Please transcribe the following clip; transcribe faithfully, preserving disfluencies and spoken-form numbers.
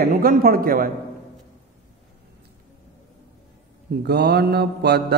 એનું ઘનફળ કહેવાય. ઘન.